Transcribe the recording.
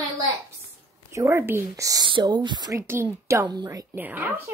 My lips. You are being so freaking dumb right now.